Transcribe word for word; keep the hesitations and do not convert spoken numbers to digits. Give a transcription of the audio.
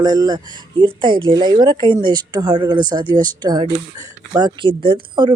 ಎಲ್ಲ ಇರ್ತಾ ಇರಲಿಲ್ಲ. ಇವರ ಕೈಯಿಂದ ಎಷ್ಟು ಹಾಡುಗಳು ಸಾಧ್ಯವೋ ಅಷ್ಟು ಹಾಡಿ ಬಾಕಿ ಇದ್ದದ್ದು ಅವರು.